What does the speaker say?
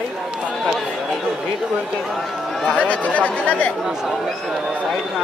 पक्का एकदम हेड करके एकदम। साइड में।